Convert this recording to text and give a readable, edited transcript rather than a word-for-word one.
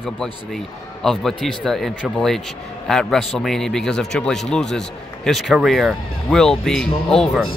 Complexity of Batista and Triple H at WrestleMania, because if Triple H loses, his career will be over.